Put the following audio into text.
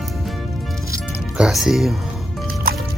Kasi.